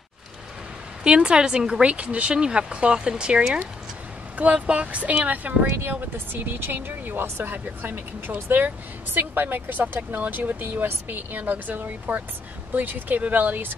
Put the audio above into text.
The inside is in great condition. You have cloth interior, glove box, AM/FM radio with the CD changer. You also have your climate controls there, synced by Microsoft technology with the USB and auxiliary ports, Bluetooth capabilities,